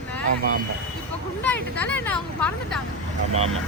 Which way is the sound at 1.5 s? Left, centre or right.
Centre.